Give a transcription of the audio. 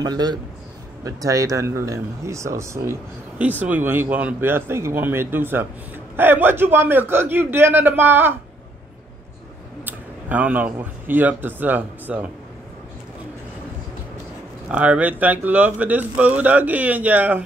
A little potato and lemon. He's so sweet. He's sweet when he want to be. I think he want me to do something. Hey, what you want me to cook you dinner tomorrow? I don't know. He up to something, so. I already thank the Lord for this food again, y'all.